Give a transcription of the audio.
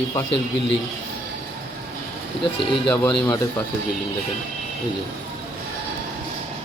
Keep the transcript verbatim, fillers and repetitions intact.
পাশের বিল্ডিং, ঠিক আছে, এই জাবানি মাঠের পাশের বিল্ডিং দেখেন, এই যে।